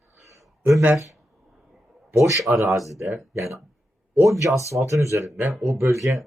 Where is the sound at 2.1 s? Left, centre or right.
Right.